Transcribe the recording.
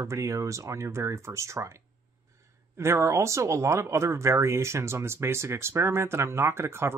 Videos on your very first try. There are also a lot of other variations on this basic experiment that I'm not going to cover.